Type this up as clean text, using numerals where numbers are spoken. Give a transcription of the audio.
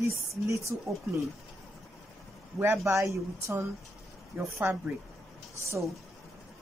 This little opening whereby you will turn your fabric. So.